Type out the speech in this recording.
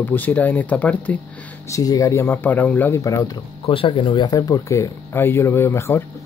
Lo pusiera en esta parte, sí llegaría más para un lado y para otro, cosa que no voy a hacer porque ahí yo lo veo mejor.